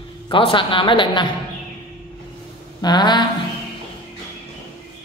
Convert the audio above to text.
Có sẵn máy lạnh này. Đó.